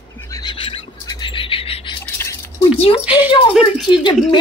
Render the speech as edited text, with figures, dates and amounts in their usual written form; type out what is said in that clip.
Would you get over to the